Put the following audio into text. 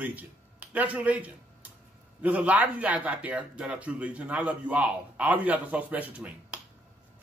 Legion. They're True Legion. There's a lot of you guys out there that are True Legion. I love you all. All of you guys are so special to me.